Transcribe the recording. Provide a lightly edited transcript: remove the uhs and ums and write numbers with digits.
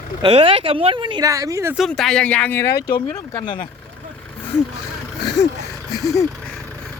เออกะม้วนมื้อนี้ละมีแต่ซุ่มตายอย่างๆนี่แล้วจมอยู่นำกันน่ะนะ